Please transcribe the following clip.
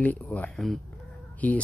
Waa xun. He.